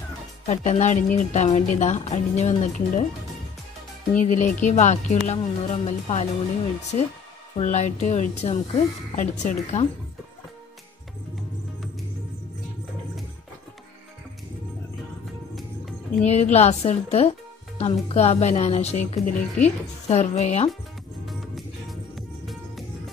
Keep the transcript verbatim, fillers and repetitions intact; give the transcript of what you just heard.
പെട്ടെന്ന് അടിഞ്ഞ് കിട്ടാൻ വേണ്ടി ഇതാ അടിഞ്ഞ് വന്നിട്ടുണ്ട്. ഇനി ഇതിലേക്ക് ബാക്കിയുള്ള മുന്നൂറ് എം എൽ പാലും കൂടി ഒഴിച്ച് ഫുള്ളായിട്ട് ഒഴിച്ച് നമുക്ക് അടിച്ചെടുക്കാം. ഇനി ഒരു ഗ്ലാസ് എടുത്ത് നമുക്ക് ആ ബനാന ഷേക്ക് ഇതിലേക്ക് സെർവ് ചെയ്യാം.